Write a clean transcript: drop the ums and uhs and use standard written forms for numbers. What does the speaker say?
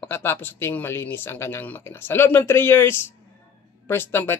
Pagkatapos ating malinis ang kanyang makina. Sa loob ng 3 years, first time.